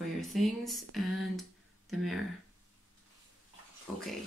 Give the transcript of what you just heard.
For your things and the mirror. Okay.